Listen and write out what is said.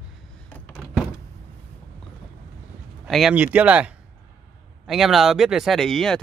Anh em nhìn tiếp này. Anh em nào biết về xe để ý.